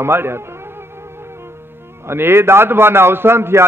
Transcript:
રમાડ્યા હતા. અને એ દાદભાના અવસાન થયા.